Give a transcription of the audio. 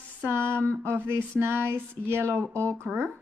Some of this nice yellow ochre.